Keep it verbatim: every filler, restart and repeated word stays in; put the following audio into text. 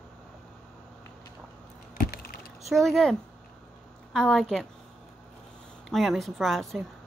It's really good. I like it. I got me some fries too.